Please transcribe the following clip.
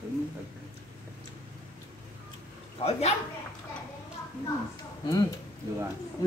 Khỏi dám. Ừ. Được rồi.